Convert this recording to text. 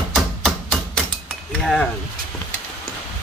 Yan.